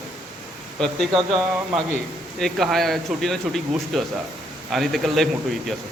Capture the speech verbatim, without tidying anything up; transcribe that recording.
प्रत्येकाच्या मागे एक हा छोटी ना छोटी गोष्ट आसा आणि ताका लय मोठो इतिहास आसा.